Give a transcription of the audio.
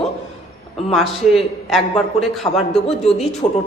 মাসে একবার করে খাবার দেবো যদি ছোট।